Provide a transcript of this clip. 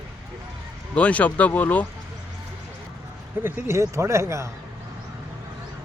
दोन शब्द बोलू. हे थोडं आहे का?